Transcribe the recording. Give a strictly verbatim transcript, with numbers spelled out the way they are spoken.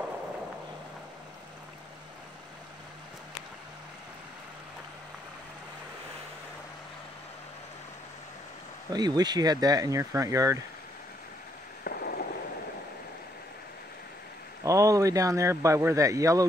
Don't you wish you had that in your front yard? All the way down there by where that yellow